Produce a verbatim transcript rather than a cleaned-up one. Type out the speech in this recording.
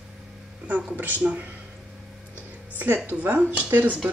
Малко брашно. След това ще разбъркам.